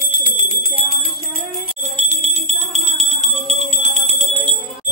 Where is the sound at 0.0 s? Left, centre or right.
Right.